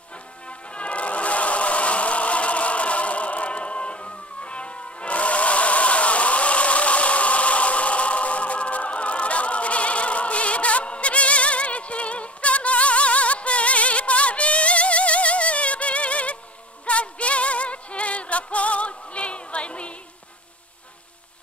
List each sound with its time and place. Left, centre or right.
0.5 s music: left